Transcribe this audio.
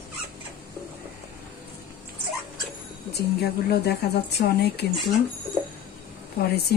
ঝিঙ্গাগুলো দেখা যাচ্ছে অনেক, কিন্তু পরে।